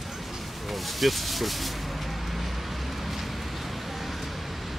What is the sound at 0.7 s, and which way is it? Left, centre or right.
Speech, centre.